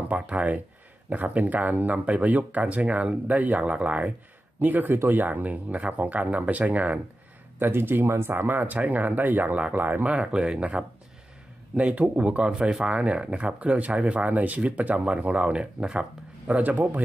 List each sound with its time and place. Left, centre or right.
0.1 s speech: right
4.6 s speech: right
7.5 s speech: right
10.1 s speech: centre
16.4 s speech: right